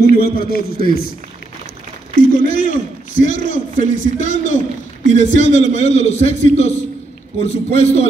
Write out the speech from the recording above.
Igual para todos ustedes. Y con ello cierro felicitando y deseando el mayor de los éxitos, por supuesto.